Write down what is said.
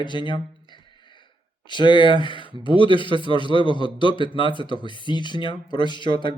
Чи буде щось важливого до 15 січня, про що так